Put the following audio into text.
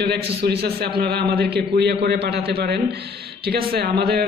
Accessories আছে, আপনারা আমাদেরকে কুরিয়ার করে পাঠাতে পারেন, ঠিক আছে। আমাদের।